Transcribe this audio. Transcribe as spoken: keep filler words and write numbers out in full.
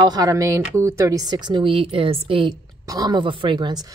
Al Haramain Oud thirty-six Nuit is a bomb of a fragrance.